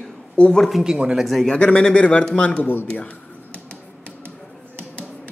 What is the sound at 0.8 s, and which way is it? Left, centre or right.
Speech, centre.